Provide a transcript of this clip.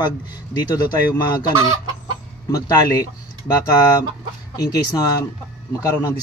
Pag dito daw tayo magtali, baka in case na magkaroon ng